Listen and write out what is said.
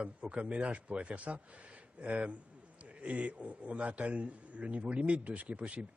Aucun ménage pourrait faire ça. Et on a atteint le niveau limite de ce qui est possible.